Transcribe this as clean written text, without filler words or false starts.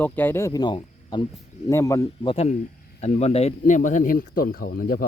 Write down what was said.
ตกใจเด้อพี่น้อง อันแนมบ่ทัน อันวันใดแนมบ่ทันเห็นต้นข้าวนั่น อย่า